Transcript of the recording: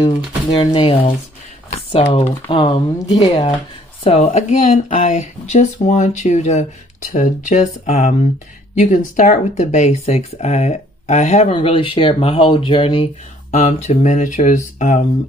Their nails. So, yeah. So again, I just want you to just, you can start with the basics. I haven't really shared my whole journey to miniatures.